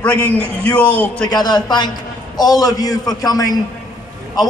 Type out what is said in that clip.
Bringing you all together. Thank all of you for coming. I